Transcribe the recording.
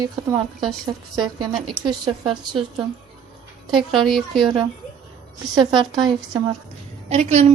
Yıkadım arkadaşlar güzelce. 2-3 sefer süzdüm. Tekrar yıkıyorum. Bir sefer daha yıkayacağım arkadaşlar. Eriklerimi.